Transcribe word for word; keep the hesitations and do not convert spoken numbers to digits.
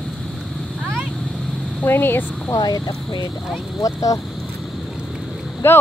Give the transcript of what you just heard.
Winnie is quite afraid of water. Go!